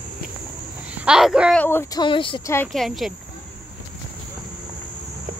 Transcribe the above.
I grew up with Thomas the Tank Engine.